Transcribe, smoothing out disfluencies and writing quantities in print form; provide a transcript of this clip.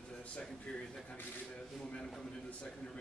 The second period, that kind of give you the momentum coming into the second intermission.